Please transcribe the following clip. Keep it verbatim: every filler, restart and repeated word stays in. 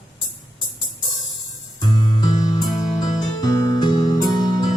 (no speech)